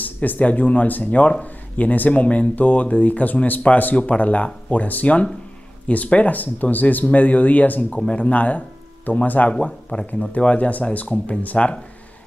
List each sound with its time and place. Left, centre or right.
0.0 s speech: left